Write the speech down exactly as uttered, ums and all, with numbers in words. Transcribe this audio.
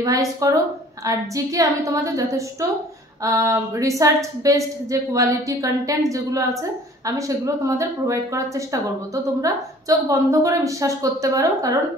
Revise করো। আর GK আমি তোমাদের যথেষ্ট রিসার্চ বেসড যে কোয়ালিটি কন্টেন্ট যেগুলো আছে, আমি সেগুলো তোমাদের প্রোভাইড করার চেষ্টা করব। তো তোমরা চোখ বন্ধ করে বিশ্বাস করতে পারো, কারণ।